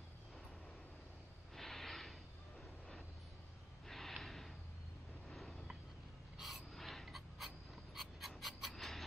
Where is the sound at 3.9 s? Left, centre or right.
Centre.